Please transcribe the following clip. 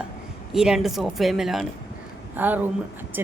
ഈ രണ്ട് സോഫയമേലാണ്. ആ റൂം അച്ഛൻ.